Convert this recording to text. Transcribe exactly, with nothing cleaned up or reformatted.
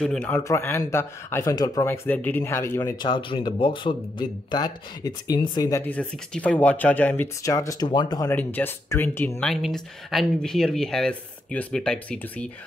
twenty-one Ultra and the iPhone twelve Pro Max, they didn't have even a charger in the box. So with that, it's insane. That is a sixty-five watt charger, and which charges to one to hundred in just twenty-nine minutes. And here we have a U S B type C to C.